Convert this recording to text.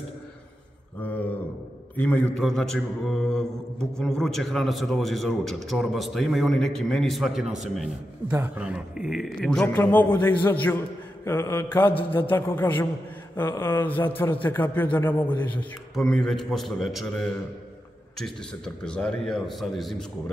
Imaju to, znači, bukvalno vruća hrana se dovozi za ručak, čorbasta, imaju oni neki meni, svaki dan se menja. Da. Hrana. I dokle mogu da izađu, kad, da tako kažem, zatvarate kapiju da ne mogu da izađu? Pa mi već posle večere čisti se trpezarija, sad je zimsko vreme.